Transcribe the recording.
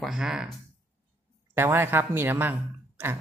กว่า 5 แปลว่าอะไรครับ มีแล้วมั่งอ่ะ